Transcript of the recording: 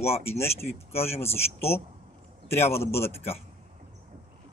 И днес ще ви покажем защо трябва да бъде така.